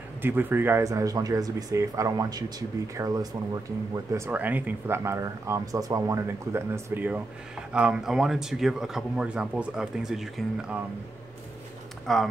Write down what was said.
Deeply for you guys, and I just want you guys to be safe. I don't want you to be careless when working with this or anything for that matter. So that's why I wanted to include that in this video. I wanted to give a couple more examples of things that you can